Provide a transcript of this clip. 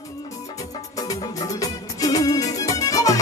(no speech)